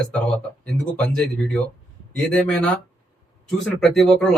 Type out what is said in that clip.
తర్వాత ఎందుకు పనిచేయదు వీడియో. ఏదేమైనా చూసిన ప్రతి ఒక్కరు.